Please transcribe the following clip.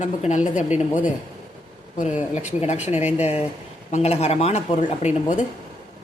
உடம்புக்கு நல்லது அப்படின்னும் போது, ஒரு லக்ஷ்மி கடாட்சம் நிறைந்த மங்களகரமான பொருள் அப்படின்னும் போது.